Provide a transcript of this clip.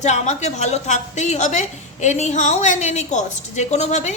যে আমাকে ভালো থাকতেই হবে, any how and any cost, যে কোনোভাবেই।